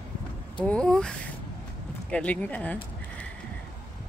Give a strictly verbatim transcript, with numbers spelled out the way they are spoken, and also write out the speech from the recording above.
Oh, galing na.